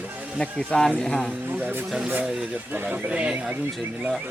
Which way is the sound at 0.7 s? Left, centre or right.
Left.